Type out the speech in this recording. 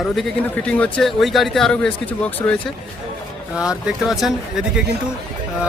আর ওদিকে কিন্তু ফিটিং হচ্ছে, ওই গাড়িতে আরও বেশ কিছু বক্স রয়েছে। আর দেখতে পাচ্ছেন এদিকে কিন্তু।